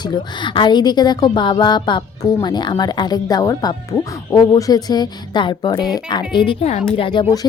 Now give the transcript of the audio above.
আর এইদিকে দেখো বাবা, পাপ্পু, মানে আমার আরেক দাওয়ার পাপ্পু, ও বসেছে। তারপরে আর এদিকে আমি রাজা বসে।